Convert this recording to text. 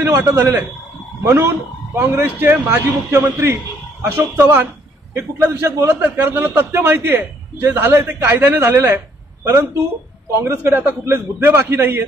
वाटप झालेलं आहे. म्हणून काँग्रेसचे माजी मुख्यमंत्री अशोक चव्हाण हे कुठल्याच विषयात बोलत नाहीत, कारण त्यांना तथ्य माहिती आहे, जे झालंय ते कायद्याने झालेलं आहे. परंतु काँग्रेसकडे आता कुठलेच मुद्दे बाकी नाहीयेत.